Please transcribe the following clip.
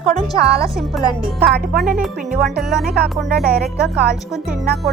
చాలా సింపుల్ అండి. తాటిపండుని పిండి వంటల్లోనే కాకుండా డైరెక్ట్ గా కాల్చుకుని తిన్నా కూడా.